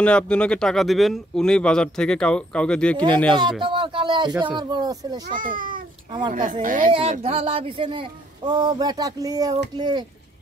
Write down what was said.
আপনি ওনাকে টাকা দিবেন, উনি বাজার থেকে কাউকে দিয়ে কিনে নিয়ে আসবে। তোমার কালে আসি আমার বড় ছেলের সাথে আমার কাছে এই এক ঢালা বিছানে ও বেটাক লিয়ে ওকলি।